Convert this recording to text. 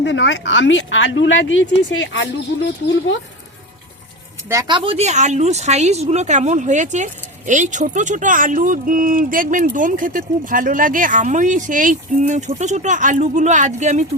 নয়, আমি আলু লাগিয়েছি, সেই আলুগুলো তুলবো, দেখাবো যে আলুর সাইজগুলো কেমন হয়েছে। এই ছোট ছোট আলু দেখবেন দম খেতে খুব ভালো লাগে। আমি সেই ছোট ছোট আলুগুলো আজকে আমি।